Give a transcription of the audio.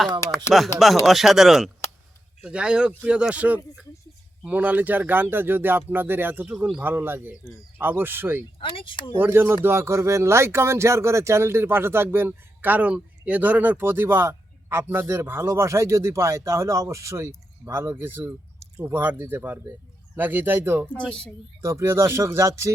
বাহ বাহ, অসাধারণ। তো যাই হোক প্রিয় দর্শক, মোনালিসার গানটা যদি আপনাদের এতটুকুন ভালো লাগে অবশ্যই অনেক সুন্দর। ওর জন্য দোয়া করবেন, like comment share করে চ্যানেলটির পাশে থাকবেন, কারণ এ ধরনের প্রতিভা আপনাদের ভালোবাসায় যদি পায় তাহলে অবশ্যই ভালো কিছু উপহার দিতে পারবে, নাকি তাই তো? অবশ্যই। তো প্রিয় দর্শক যাচ্ছি।